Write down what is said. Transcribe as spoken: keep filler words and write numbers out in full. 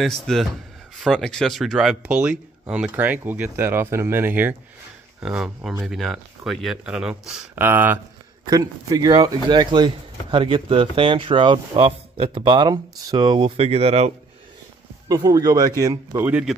It's the front accessory drive pulley on the crank. We'll get that off in a minute here. Um, or maybe not quite yet, I don't know. Uh, couldn't figure out exactly how to get the fan shroud off at the bottom, so we'll figure that out before we go back in. But we did get